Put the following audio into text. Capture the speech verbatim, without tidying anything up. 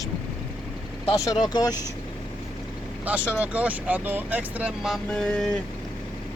Ta szerokość, ta szerokość, a do Extreme mamy.